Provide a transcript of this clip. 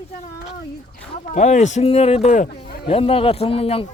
아이, 승열이도 옛날 같으면 그냥.